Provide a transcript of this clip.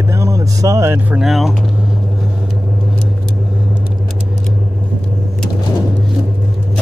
Down on its side for now.